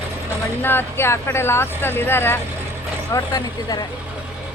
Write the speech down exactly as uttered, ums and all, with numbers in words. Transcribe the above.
ನಮ್ಮ ಅಣ್ಣ ಅದಕ್ಕೆ ಆ ಕಡೆ ಲಾಸ್ಟಲ್ಲಿ ಇದ್ದಾರೆ, ನೋಡ್ತಾ ನಿಂತಿದ್ದಾರೆ.